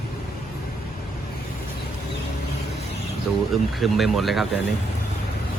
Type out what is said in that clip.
ดูอึมครึมไปหมดเลยครับแต่นี้